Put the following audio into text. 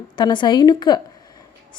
తన సైనిక.